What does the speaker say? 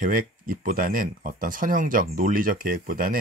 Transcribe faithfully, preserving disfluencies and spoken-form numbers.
계획보다는, 어떤 선형적 논리적 계획보다는.